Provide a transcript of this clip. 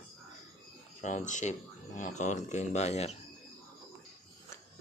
Round shape mga ka-old coin buyer.